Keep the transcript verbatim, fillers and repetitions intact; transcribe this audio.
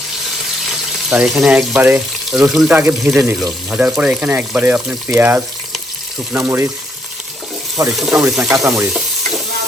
তাই এখানে একবারে রসুনটা আগে ভেজে নিল, ভাজার পরে এখানে একবারে আপনার পেঁয়াজ, শুকনা মরিচ, সরি শুকনা মরিচ না, কাঁচা মরিচ।